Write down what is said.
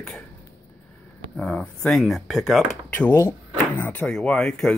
thing pickup tool. And I'll tell you why, because